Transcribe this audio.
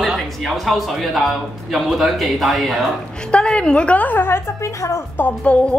你平時有抽水嘅，但係又冇特登記低嘅。但你哋唔會覺得佢喺側邊喺度踱步好？